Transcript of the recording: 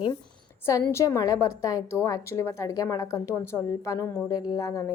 ಸಂಜೆ ಮಳೆ ಬರ್ತಾಯಿತ್ತು. ಆ್ಯಕ್ಚುಲಿ ಇವತ್ತು ಅಡುಗೆ ಮಾಡೋಕ್ಕಂತೂ ಒಂದು ಸ್ವಲ್ಪನೂ ಮೂಡಿರಲಿಲ್ಲ ನನಗೆ.